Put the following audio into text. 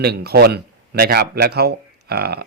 1 คนนะครับ และเขา